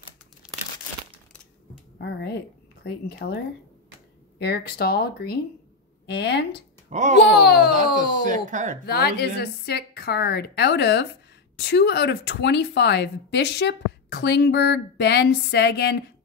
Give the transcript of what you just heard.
All right, Clayton Keller, Eric Staal, green, and Oh, whoa! That's a sick card. That is a sick card. Out of 2 out of 25, Bishop, Klingberg, Benn, Seguin,